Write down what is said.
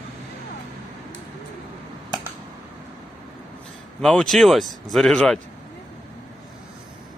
Научилась заряжать.